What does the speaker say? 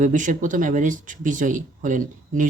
বিশ্বের প্রথম এভারেস্ট বিজয়ী হলেন।